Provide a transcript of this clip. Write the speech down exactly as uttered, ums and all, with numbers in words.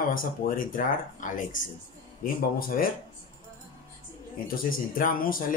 Vas a poder entrar al Excel. Bien, vamos a ver. Entonces entramos al